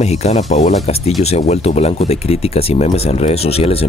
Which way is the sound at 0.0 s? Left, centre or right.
Left.